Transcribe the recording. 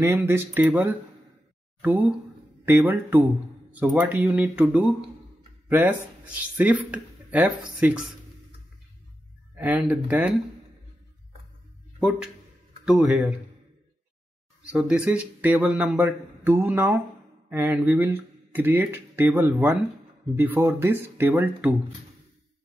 Name this table to table 2. So what you need to do, press Shift F6 and then put 2 here. So this is table number 2 now, and we will create table 1 before this table 2.